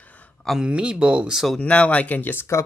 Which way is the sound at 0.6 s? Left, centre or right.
Centre.